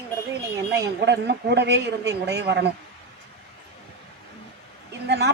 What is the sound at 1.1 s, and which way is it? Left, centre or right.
Speech, right.